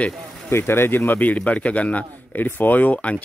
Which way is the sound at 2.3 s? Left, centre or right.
Left.